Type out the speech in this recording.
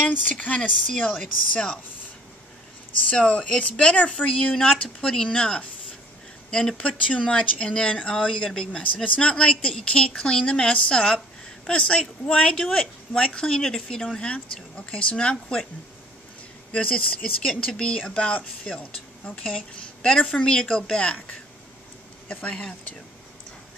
Tends to kind of seal itself. So it's better for you not to put enough than to put too much and then, oh, you got a big mess. And it's not like that you can't clean the mess up, but it's like, why do it? Why clean it if you don't have to? Okay, so now I'm quitting because it's getting to be about filled. Okay, better for me to go back if I have to.